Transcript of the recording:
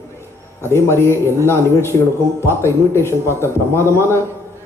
அதே மாதிரியே எல்லா நிகழ்ச்சிகளுக்கும் பார்த்த இன்விடேஷன் பார்த்த பிரமாதமான.